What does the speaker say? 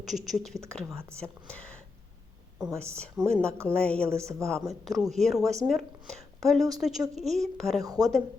Чуть-чуть відкриватися. Ось, ми наклеїли з вами другий розмір пелюсточок і переходимо.